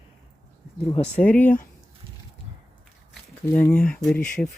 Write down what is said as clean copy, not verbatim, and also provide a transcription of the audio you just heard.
Друга серія. Коляня вирішив.